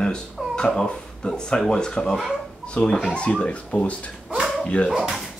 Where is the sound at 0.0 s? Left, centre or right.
Centre.